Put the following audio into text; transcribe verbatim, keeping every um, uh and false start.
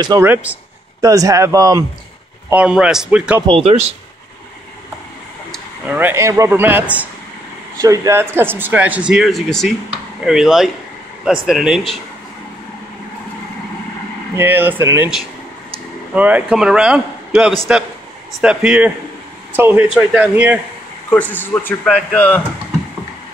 No rips. Does have um, armrest with cup holders. All right, and rubber mats. Show you that. It's got some scratches here, as you can see. Very light, less than an inch. Yeah, less than an inch. All right, coming around, you have a step, step here, tow hitch right down here. Of course, this is what your back uh,